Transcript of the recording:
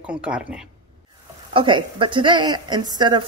Con carne. Okay, but today, instead of